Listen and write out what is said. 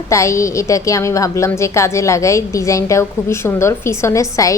তাই এটাকে আমি ভাবলাম যে কাজে লাগাই। ডিজাইনটাও খুবই সুন্দর, পিছনের সাইড।